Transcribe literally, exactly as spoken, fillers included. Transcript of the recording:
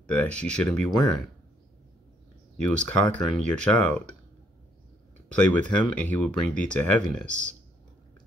That she shouldn't be wearing. You was cockering your child. Play with him and he will bring thee to heaviness.